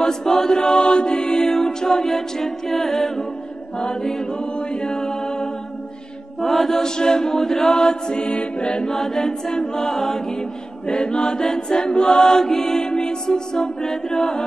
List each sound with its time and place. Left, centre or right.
0.0 s mantra: centre
1.4 s music: centre
2.7 s chant: centre
4.3 s a capella: left
6.4 s mantra: centre
6.8 s chant: left
7.8 s chant: left
8.3 s music: left
8.6 s chant: left
8.9 s chant: centre
10.9 s chant: left; by 12.8 s centre
12.8 s chant: left